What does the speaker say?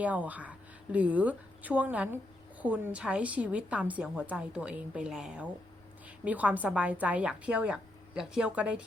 ยวค่ะ หรือช่วงนั้นคุณใช้ชีวิตตามเสียงหัวใจตัวเองไปแล้ว มีความสบายใจอยากเที่ยวอยากเที่ยวก็ได้